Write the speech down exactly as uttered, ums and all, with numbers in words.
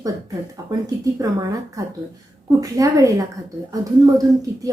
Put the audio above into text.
पद्धत, आपण किती प्रमाणात खातोय, कुठल्या वेळेला खातोय, अधूनमधून किती.